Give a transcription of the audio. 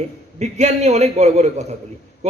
বিজ্ঞান নিয়ে অনেক বড় বড় কথা বলি।